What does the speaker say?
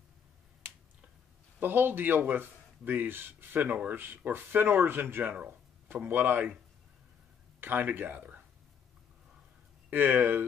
The whole deal with these Fin-Nors, or Fin-Nors in general, from what I kind of gather, is